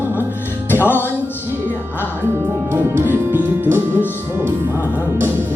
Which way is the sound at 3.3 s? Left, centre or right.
Right.